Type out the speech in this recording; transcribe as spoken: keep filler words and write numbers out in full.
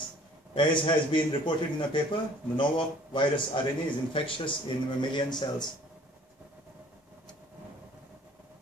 As has been reported in a paper, the Norwalk virus R N A is infectious in mammalian cells.